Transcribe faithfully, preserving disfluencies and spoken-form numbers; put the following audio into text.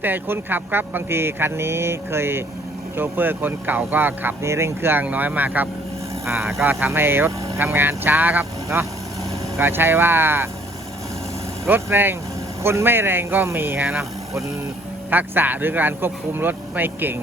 แต่คนขับครับบางทีคันนี้เคยโชเฟอร์คนเก่าก็ขับนี่เร่งเครื่องน้อยมากครับ อ่าก็ทำให้รถทำงานช้าครับเนาะ ก็ใช่ว่า รถแรงคนไม่แรงก็มีฮะเนาะคนทักษะหรือการควบคุมรถไม่เก่ง